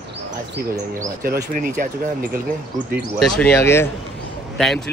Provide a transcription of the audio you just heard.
आज ठीक हो जाएंगे हमारे। चलो अश्विनी नीचे आ चुका है, हम निकल गए। Good did हुआ। अश्विनी आ गए टाइम से।